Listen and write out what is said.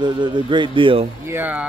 The great deal. Yeah.